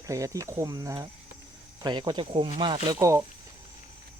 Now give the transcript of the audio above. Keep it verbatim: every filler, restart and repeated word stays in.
แผลที่คมนะฮะ แผลก็จะคมมากแล้วก็